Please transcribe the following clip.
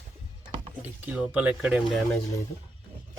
Dicky లోపల ఎక్కడేం damage లేదు.